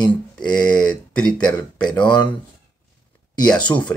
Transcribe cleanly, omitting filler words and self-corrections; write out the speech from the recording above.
triterpenón y azufre.